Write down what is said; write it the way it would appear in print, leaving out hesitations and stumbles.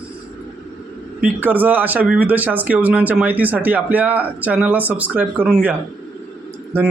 पीक कर्ज अशा विविध शासकीय योजनांच्या माहितीसाठी आपल्या चॅनलला सबस्क्राईब करून घ्या. धन्यवाद.